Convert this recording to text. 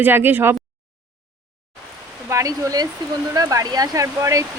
যাকে সব। বাড়ি চলে এসেছি বন্ধুরা। বাড়ি আসার পরে।